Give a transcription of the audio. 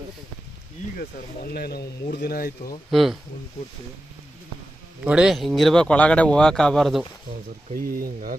ಈಗ ಸರ್ ಮೊನ್ನೆ ನಾವು 3 ದಿನ ಆಯಿತು. ಒಂದು ಕೊಡ್ತೀವಿ. ನೋಡಿ, ಹಿಂಗಿರ್ಬೇಕು, ಒಳಗಡೆ ಹೋಗಕ್ಕಾಗಬಾರ್ದು. ಹೌದು ಸರ್, ಕೈ ಹಿಂಗೆ.